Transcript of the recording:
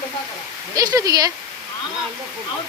ಎಷ್ಟೊತ್ತಿಗೆ?